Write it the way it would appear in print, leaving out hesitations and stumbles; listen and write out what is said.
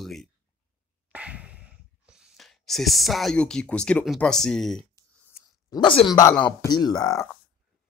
Se sa yo ki koz. Kidonk m panse m pale anpil la.